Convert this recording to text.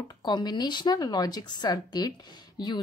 Combinational logic circuit.